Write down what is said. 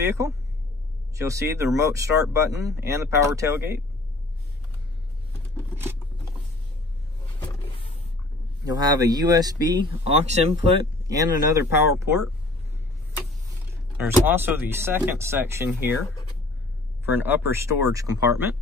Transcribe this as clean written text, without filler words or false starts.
Vehicle. You'll see the remote start button and the power tailgate. You'll have a USB aux input and another power port. There's also the second section here for an upper storage compartment.